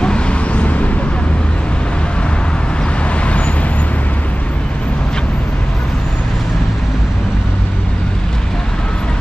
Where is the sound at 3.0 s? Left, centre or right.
Left.